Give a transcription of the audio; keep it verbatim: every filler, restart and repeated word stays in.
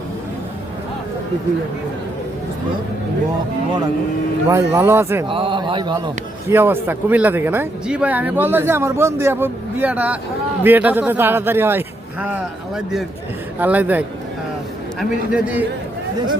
ভাই ভালো আছেন? ভাই ভালো। কি অবস্থা? কুমিল্লা থেকে না? জি ভাই, আমি বললাম যে আমার বন্ধু বিয়াটা বিয়েটা যাতে তাড়াতাড়ি হয়। হ্যাঁ, আল্লাহ দিয়ে। আল্লাহ দেখ। আমি যদি।